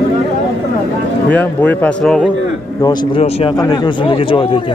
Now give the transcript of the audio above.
Bu ham bo'yi pastrog'i, yoshi 1 yoshga yaqin, lekin uzunligi joyida ekan.